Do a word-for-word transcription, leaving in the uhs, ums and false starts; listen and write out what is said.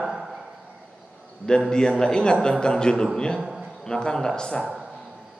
Dan dia nggak ingat tentang junubnya, maka nggak sah.